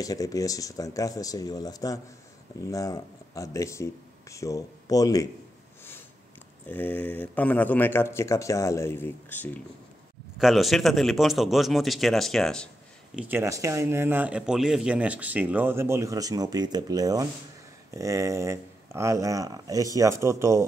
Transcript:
Δέχεται πιέσεις όταν κάθεσαι ή όλα αυτά, να αντέχει πιο πολύ. Πάμε να δούμε και κάποια άλλα είδη ξύλου. Καλώς ήρθατε λοιπόν στον κόσμο της κερασιάς. Η κερασιά είναι ένα πολύ ευγενές ξύλο, δεν πολύ χρησιμοποιείται πλέον, αλλά έχει αυτό το